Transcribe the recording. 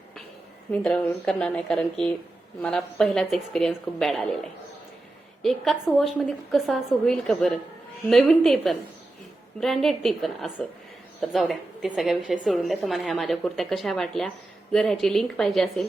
मिंत्रावरून करणार नाही, कारण की मला पहिलाच एक्सपिरियन्स खूप बॅड आलेला आहे. एकाच वॉशमध्ये कसं असं होईल का बरं? नवीन ते पण, ब्रँडेड ते पण असं. तर जाऊ द्या, ते सगळ्या विषय सोडून द्या. तुम्हाला ह्या माझ्या कुर्त्या कशा वाटल्या? जर ह्याची लिंक पाहिजे असेल.